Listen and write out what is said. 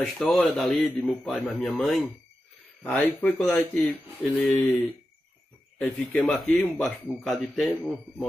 A história dali, de meu pai mais minha mãe. Aí foi quando a gente, ficamos aqui um bocado de tempo.